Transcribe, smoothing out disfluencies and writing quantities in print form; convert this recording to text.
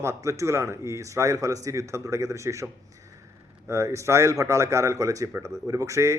അത്ലറ്റുകളാണ് ഈ ഇസ്രായേൽ ഫലസ്തീൻ യുദ്ധം തുടങ്ങിയതിനു ശേഷം ഇസ്രായേൽ പട്ടാളക്കാരാൽ കൊല ചെയ്യപ്പെട്ടത്. ഒരുപക്ഷേ